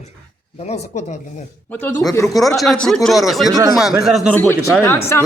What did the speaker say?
Для нас закон, а для них. Ви прокурор чи не прокурор? У вас є документи? Ви зараз на роботі, правильно? Так.